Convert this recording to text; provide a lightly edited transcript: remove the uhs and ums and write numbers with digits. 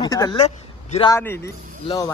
गिरानी नहीं। लो।